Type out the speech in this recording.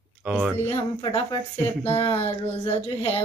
और इसलिए हम फटाफट से अपना रोज़ा जो है।